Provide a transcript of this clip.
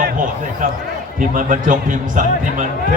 โหดเลยครับทีมมันบรรจงพิมพ์สันทีมมันเพ